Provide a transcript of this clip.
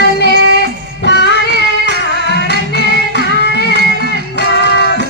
தானே நானே நானே நன்னா.